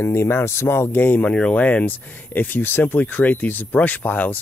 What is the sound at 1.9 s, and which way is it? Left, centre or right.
Speech, left.